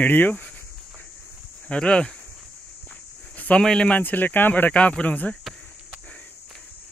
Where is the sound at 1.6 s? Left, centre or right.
Centre.